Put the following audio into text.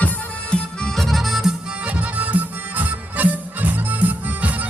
(no speech)